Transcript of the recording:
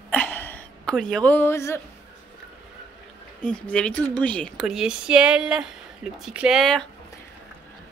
Collier rose. Vous avez tous bougé. Collier ciel, le petit clair.